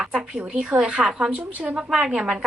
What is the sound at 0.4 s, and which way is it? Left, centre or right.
A woman's voice, centre.